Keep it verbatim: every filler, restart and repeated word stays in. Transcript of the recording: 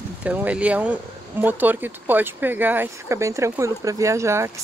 Então ele é um motor que tu pode pegar e fica bem tranquilo para viajar.